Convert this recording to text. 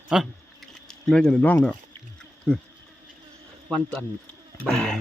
อ่ะ ได้กันลองเนาะ วันตันใบ